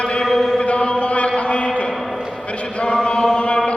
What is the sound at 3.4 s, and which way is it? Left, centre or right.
Chant, left.